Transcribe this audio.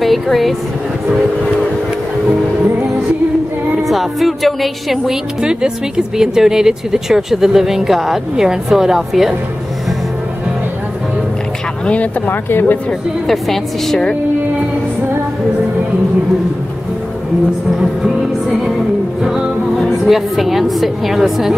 Bakeries. It's a food donation week. Food this week is being donated to the Church of the Living God here in Philadelphia. Got Colleen at the market with her fancy shirt. We have fans sitting here listening.